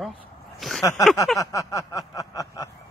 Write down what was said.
Off.